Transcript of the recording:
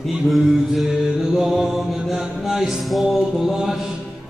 He rooted along in that nice ball balosh.